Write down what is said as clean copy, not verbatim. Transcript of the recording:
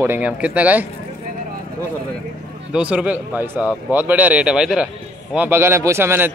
फोड़ेंगे हम। कितने का है? 200 रुपये का। 200 रुपये। भाई साहब बहुत बढ़िया रेट है भाई तेरा। वहाँ बगल में पूछा मैंने।